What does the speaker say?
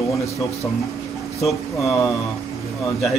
लोगों ने शोक जाहिर।